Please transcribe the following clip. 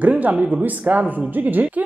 Grande amigo Luiz Carlos, o Digdi, que